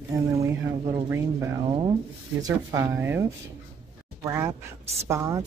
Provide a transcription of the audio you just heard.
And then we have little rainbow. These are 5. Wrap spots.